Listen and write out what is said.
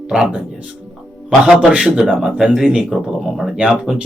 ప్రార్థన చేసుకుందాం. మహాపరిశుద్ధుడా మా తండ్రి, నీ కృపలో మమ్మల్ని జ్ఞాపకం.